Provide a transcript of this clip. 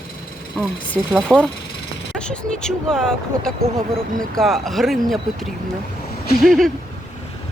О, світлофор. Я щось не чула про такого виробника Гривня Петрівна.